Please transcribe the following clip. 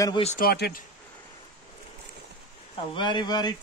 Then we started a very, very